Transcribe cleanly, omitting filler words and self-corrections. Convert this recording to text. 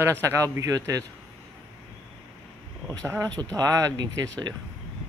Habrá sacado el bicho este eso. O se habrá asustado a alguien, qué sé yo.